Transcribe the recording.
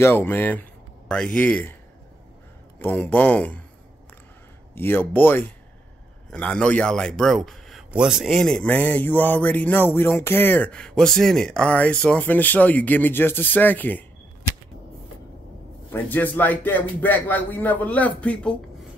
Go, man. Right here. Boom, boom. Yeah, boy. And I know y'all like, bro, what's in it, man? You already know. We don't care. What's in it? All right, so I'm finna show you. Give me just a second. And just like that, we back like we never left, people.